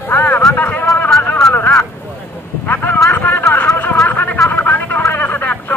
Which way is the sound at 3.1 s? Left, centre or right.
Left.